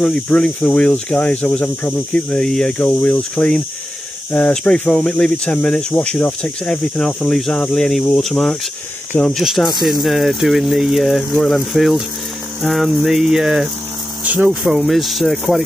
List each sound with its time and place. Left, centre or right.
0.3 s speech: centre
2.3 s speech: centre
2.8 s speech: left; by 13.7 s centre
14.2 s speech: right
14.5 s speech: centre
14.9 s speech: centre